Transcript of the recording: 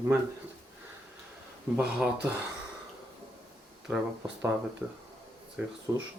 У мене багато треба поставити цих сушок.